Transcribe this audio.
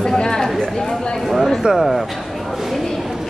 Ya. Mantap.